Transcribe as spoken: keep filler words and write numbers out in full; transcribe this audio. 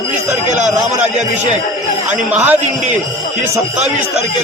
सव्वीस तारखेला रामराज्याभिषेक आणि महादिंडी ही सत्तावीस तारखेला.